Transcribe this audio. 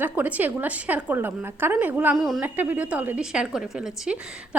করেছি এগুলো শেয়ার করলাম না, কারণ এগুলো আমি অন্য একটা ভিডিওতে অলরেডি শেয়ার করে ফেলেছি।